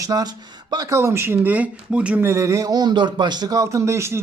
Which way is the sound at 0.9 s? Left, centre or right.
Right.